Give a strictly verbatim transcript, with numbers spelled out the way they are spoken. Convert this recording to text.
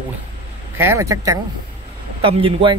Khá là chắc chắn. Tầm nhìn quan.